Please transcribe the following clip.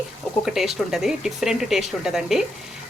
ఒక్కొక్క టేస్ట్ ఉంటుంది, different taste ఉంటుందండి.